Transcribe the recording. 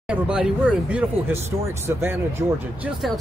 Everybody, we're in beautiful historic Savannah, Georgia, just